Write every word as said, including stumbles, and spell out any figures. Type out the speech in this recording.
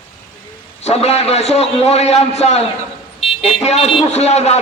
सम्राट अशोक मौर्यांचा इतिहास पुसला जात.